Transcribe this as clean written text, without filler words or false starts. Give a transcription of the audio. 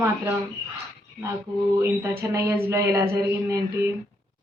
మాత్రం నాకు ఇంత చిన్న ఏజ్లో ఇలా జరిగిందేంటి.